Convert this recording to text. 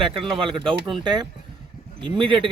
ఎక్కడన్నా వాళ్ళకి డౌట్ ఉంటే ఇమ్మీడియట్గా.